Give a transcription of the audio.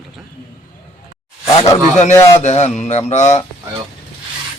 টাকার বিষয় নিয়ে দেখেন আমরা।